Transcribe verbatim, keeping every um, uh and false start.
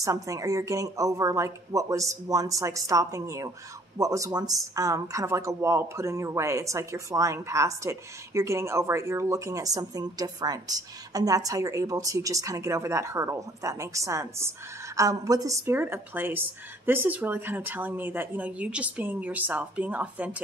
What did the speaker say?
Something, or you're getting over like what was once like stopping you, what was once um, kind of like a wall put in your way. It's like you're flying past it. You're getting over it. You're looking at something different. And that's how you're able to just kind of get over that hurdle, if that makes sense. Um, with the spirit of place, this is really kind of telling me that, you know, you just being yourself, being authentic.